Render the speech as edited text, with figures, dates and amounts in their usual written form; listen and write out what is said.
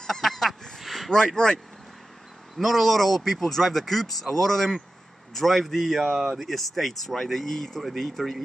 Right. Not a lot of old people drive the coupes. A lot of them drive the estates, right? The E30,